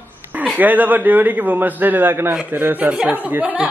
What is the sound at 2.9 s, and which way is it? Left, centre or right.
Speech, centre.